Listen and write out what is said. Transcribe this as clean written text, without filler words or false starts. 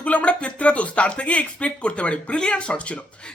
আমরা পেত্রাতোস তার থেকেই এক্সপেক্ট করতে পারি। ব্রিলিয়ান্ট শট ছিল।